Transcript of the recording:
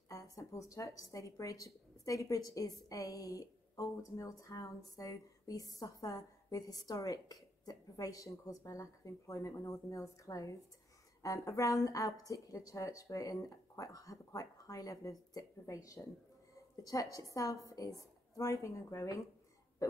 St Paul's Church, Stalybridge. Stalybridge is a old mill town, so we suffer with historic deprivation caused by lack of employment when all the mills closed. Around our particular church, we're in have a quite high level of deprivation. The church itself is thriving and growing, but